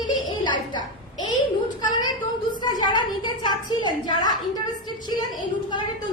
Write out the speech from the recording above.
এই লাইভটা। এই নুড কালারের তন্তুজটা যারা নিতে চাচ্ছিলেন, যারা ইন্টারেস্টেড ছিলেন এই নুড কালারের।